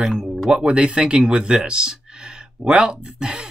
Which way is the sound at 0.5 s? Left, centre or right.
Right.